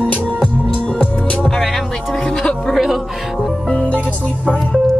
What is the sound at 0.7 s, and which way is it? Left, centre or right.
Music, left.